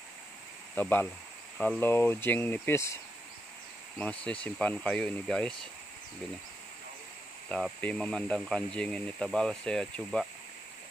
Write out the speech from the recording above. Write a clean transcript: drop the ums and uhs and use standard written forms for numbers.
Tebal. Kalau zinc nipis, masih simpan kayu ini, guys. Begini. Tapi memandangkan zinc ini tebal, saya cuba.